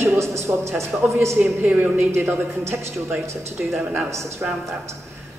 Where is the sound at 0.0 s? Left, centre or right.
Right.